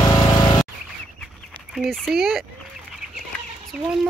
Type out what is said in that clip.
You see it? It's one